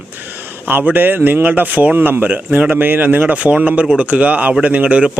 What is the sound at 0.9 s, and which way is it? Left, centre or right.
Speech, right.